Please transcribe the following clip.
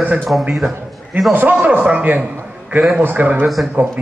Regresen con vida. Y nosotros también queremos que regresen con vida.